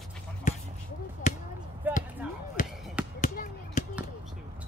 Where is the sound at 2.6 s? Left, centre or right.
Left.